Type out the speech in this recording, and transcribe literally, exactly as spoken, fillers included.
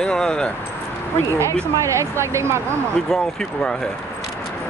We, ask somebody to act like they my grandma. We grown people around here.